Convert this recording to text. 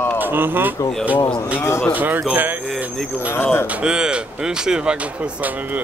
Nico Ball. Nico was Okay. Yeah, Nico was hard. Yeah. Let me see if I can put something to